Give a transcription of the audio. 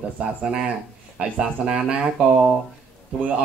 សាសនា ហើយសាសនាណាក៏ធ្វើ